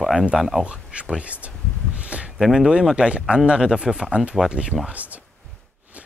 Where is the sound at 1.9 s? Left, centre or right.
Right.